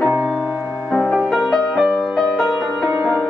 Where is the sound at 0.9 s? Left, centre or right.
Centre.